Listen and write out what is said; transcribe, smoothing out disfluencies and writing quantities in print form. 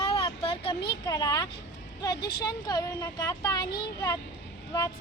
वापर कमी करा, प्रदूषण करू नका, पाणी वाचवा.